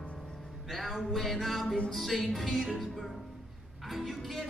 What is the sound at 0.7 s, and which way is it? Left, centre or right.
Music, centre.